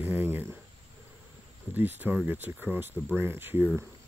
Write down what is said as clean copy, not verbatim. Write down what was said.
Hang it. But these targets across the branch here.